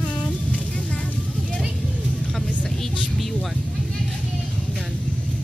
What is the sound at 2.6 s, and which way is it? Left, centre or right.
Music, centre.